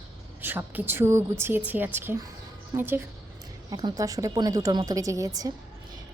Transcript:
সব কিছু গুছিয়েছি আজকে। এই যে এখন তো আসলে 1:45-র মতো বেজে গিয়েছে।